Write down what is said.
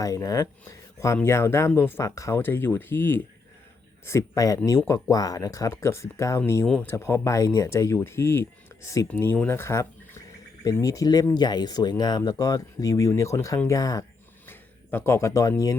นะ ความยาวด้ามรวมฝักเขาจะอยู่ที่ 18 นิ้วกว่าๆนะครับ เกือบ 19 นิ้ว เฉพาะใบเนี่ยจะอยู่ที่ 10 นิ้วนะครับ เป็นมีดที่เล่มใหญ่สวยงามแล้วก็รีวิวเนี่ยค่อนข้างยาก ประกอบกับตอนนี้